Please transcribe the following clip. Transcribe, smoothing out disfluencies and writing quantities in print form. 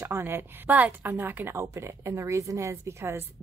On it, but I'm not going to open it. And the reason is because